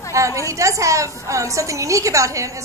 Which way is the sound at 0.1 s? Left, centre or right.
Right.